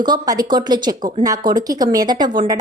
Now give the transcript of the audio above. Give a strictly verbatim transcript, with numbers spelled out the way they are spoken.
ఇదిగో పది కోట్లు చెక్కు. నా కొడుకు ఇక మీదట ఉండడం.